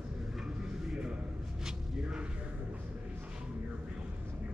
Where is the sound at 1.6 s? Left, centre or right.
Centre.